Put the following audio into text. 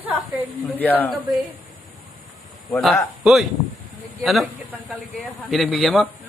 Sa akin, nung Hindi ah. isang gabi. Wala. Ah, hoy! Ano? Bigyan kitang kaligayahan. Pinagbigyan mo?